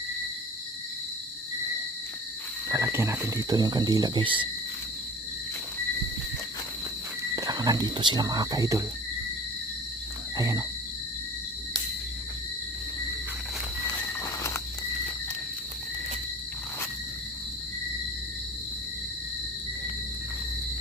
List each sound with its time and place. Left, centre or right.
2.6 s speech: centre
7.3 s speech: centre
10.3 s wild animals: centre
13.8 s walk: centre